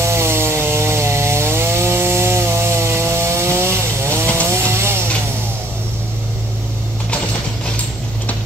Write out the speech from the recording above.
(no speech)